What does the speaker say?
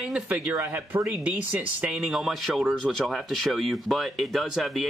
The figure, I have pretty decent staining on my shoulders, which I'll have to show you, but it does have the